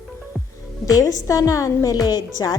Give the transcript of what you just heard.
ದೇವಸ್ಥಾನ ಅಂದಮೇಲೆ.